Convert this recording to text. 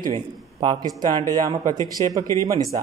හේතුවෙන් පාකිස්තානයට යාම ප්‍රතික්ෂේප කිරීම නිසා.